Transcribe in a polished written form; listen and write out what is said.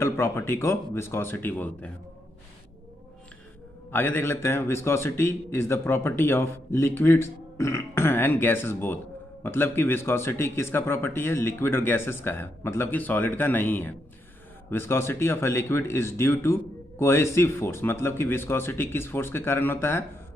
Property को viscosity बोलते हैं। आगे देख लेते हैं, viscosity is the property of liquids and gases both. मतलब कि विस्कोसिटी किसका प्रॉपर्टी है? लिक्विड और गैसेस का है, मतलब कि सॉलिड का नहीं है। Viscosity of a liquid is due to cohesive force, मतलब कि विस्कोसिटी किस फोर्स के कारण होता है?